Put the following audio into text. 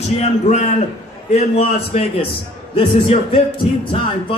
MGM Grand in Las Vegas. This is your 15th time.